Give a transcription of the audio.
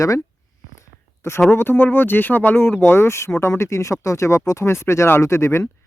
যাবেন। তো সর্বপ্রথম বলবো, যেসব আলুর বয়স মোটামুটি 3 সপ্তাহ হচ্ছে বা প্রথম স্প্রে যারা আলুতে দেবেন,